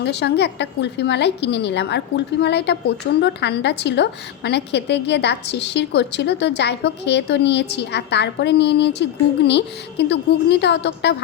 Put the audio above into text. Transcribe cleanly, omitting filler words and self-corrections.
সঙ্গে সঙ্গে একটা কুলফি মালাই কিনে নিলাম। আর কুলফি মালাইটা প্রচণ্ড ঠান্ডা ছিল, মানে খেতে গিয়ে দাঁত শিরশির করছিল। তো যাই হোক, খেয়ে তো নিয়েছি। আর তারপরে নিয়ে নিয়েছি ঘুগনি, কিন্তু ঘুগনিটা অতটা।